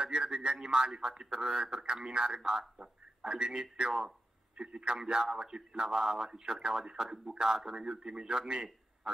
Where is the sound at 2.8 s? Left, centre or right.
Right.